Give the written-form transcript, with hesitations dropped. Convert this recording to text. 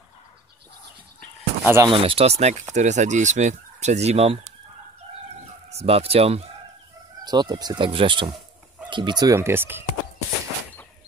A za mną jest czosnek, który sadziliśmy przed zimą z babcią. Co te psy tak wrzeszczą? Kibicują pieski.